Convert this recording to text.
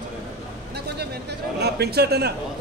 నా pink shirt అన్నా.